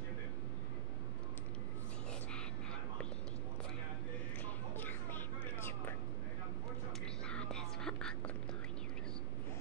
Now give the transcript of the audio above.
Sizlerle birlikte canlı yayın açıp Lades ve aklımda oynuyoruz.